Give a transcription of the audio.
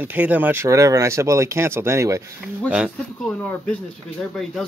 Pay that much or whatever. And I said, well, he canceled anyway. Which is typical in our business because everybody does.